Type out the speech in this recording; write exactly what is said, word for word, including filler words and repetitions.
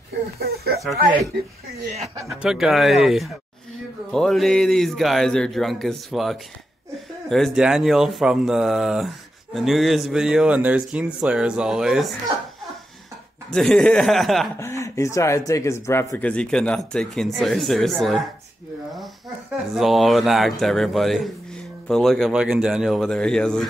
It's okay. Yeah. Took guy. Holy, these guys are drunk as fuck. There's Daniel from the, the New Year's video, and there's Kingslayer as always. Yeah. He's trying to take his breath because he cannot take Kingslayer seriously. Act, you know? This is all an act, everybody. But look at fucking Daniel over there. He has his